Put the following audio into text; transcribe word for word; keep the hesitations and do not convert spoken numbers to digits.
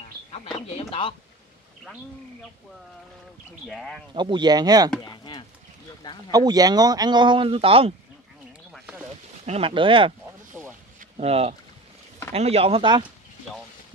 Ốc này ốc gì ông Toàn? Đắng ốc uh, vàng. Ốc bươu vàng ha. Vàng ha. Ốc bươu vàng ngon, ăn ngon không anh Toàn? Ăn, ăn cái mặt nó được. Ăn cái mặt được ha. Bỏ cái đít luôn à. Ờ. Ăn nó giòn không ta? Giòn.